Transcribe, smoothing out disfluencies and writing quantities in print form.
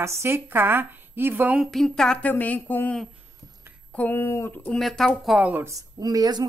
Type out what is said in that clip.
Secar e vão pintar também com o Metal Colors, o mesmo.